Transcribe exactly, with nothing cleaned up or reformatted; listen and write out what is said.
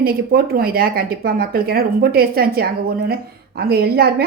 இன்றைக்கி போட்டுருவோம் இதை கண்டிப்பாக மக்களுக்கு. ஏன்னா ரொம்ப டேஸ்ட்டாக இருந்துச்சு அங்கே ஒன்று ஒன்று அங்கே எல்லாருமே.